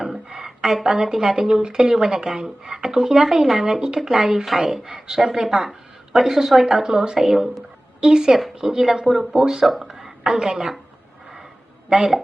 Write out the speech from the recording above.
At paangatin natin yung kaliwanagan. At kung kinakailangan, ika-clarify. Siyempre pa, or isusort out mo sa iyong isip, hindi lang puro puso ang ganap. Dahil